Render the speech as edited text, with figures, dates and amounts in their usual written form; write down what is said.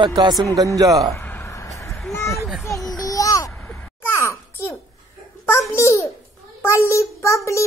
Kasim Ganja.